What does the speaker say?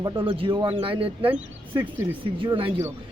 নাম্বারটা হলো 01989636090।